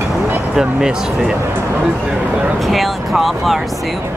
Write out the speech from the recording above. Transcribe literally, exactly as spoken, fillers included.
The Misfit. Kale and cauliflower soup.